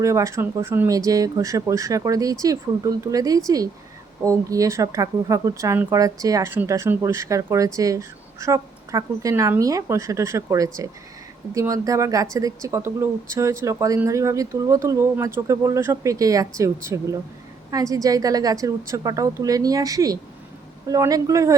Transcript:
বাসন কোসন মেজে ঘষে পরিষ্কার করে দিয়েছি, ফুল টুল তুলে দিয়েছি। ও গিয়ে সব ঠাকুর ফাকুর স্নান করাচ্ছে, আসন টাসন পরিষ্কার করেছে, সব ঠাকুরকে নামিয়ে পরিষ্কার টরিষ্কার করেছে। ইতিমধ্যে আবার গাছে দেখছি কতগুলো উচ্ছে হয়েছিল, কদিন ধরেই ভাবছি তুলবো তুলবো, আমার চোখে পড়লো সব পেকে যাচ্ছে উচ্ছেগুলো। আমি যাই তাহলে গাছের উচ্ছে কটাও তুলে নিয়ে আসি, বলে অনেকগুলোই।